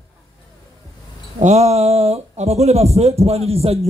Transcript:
Abagole baffe tubaniriza nnyo.